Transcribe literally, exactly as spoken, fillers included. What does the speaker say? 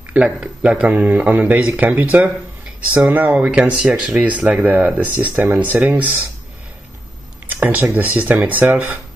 like, like on, on a basic computer. So now what we can see actually is like the, the system and settings, and check the system itself.